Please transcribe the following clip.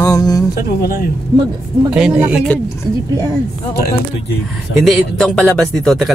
Saan ba tayo? Mag ano na kayo, GPS. Oo, Tayo to JB. Hindi, itong palabas dito. Teka.